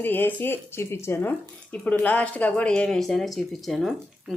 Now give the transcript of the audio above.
వేసి చూపించాను. ఇప్పుడు లాస్ట్గా కూడా ఏం వేసానో చూపించాను.